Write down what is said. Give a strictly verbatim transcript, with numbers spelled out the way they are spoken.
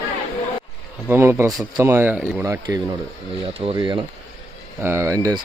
അപ്പോൾ നമ്മൾ പ്രശസ്തമായ ഈ ഗുണ കേവിനോട് യാത്ര പറയുകയാണ്. ആ, അതിന്റെ.